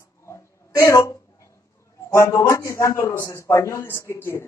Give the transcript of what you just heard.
Pero cuando van llegando los españoles, ¿qué quieren?